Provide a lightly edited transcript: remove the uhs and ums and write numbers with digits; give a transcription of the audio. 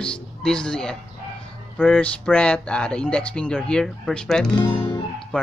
This is the F. First fret, the index finger here, first fret.